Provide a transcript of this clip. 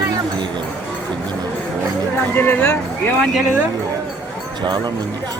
తెలియజేయగలరు. కింద నా ఫోన్ నెంబర్. ఏమని చేయలేదు. చాలా మందికి.